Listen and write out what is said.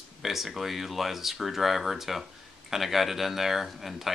Basically utilize a screwdriver to kind of guide it in there and tighten.